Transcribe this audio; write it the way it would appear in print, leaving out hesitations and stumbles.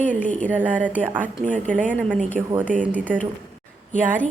ಮನೆಯಲ್ಲಿ ಇರಲಾರದೆ ಆತ್ಮೀಯ ಗೆಳೆಯನ ಮನೆಗೆ ಹೋದೆ ಎಂದಿದ್ದರು. ಯಾರಿಗ.